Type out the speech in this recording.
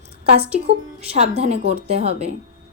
কাজটি খুব সাবধানে করতে হবে।